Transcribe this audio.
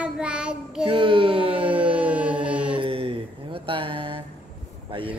Cười. Hay quá ta. Bài gì?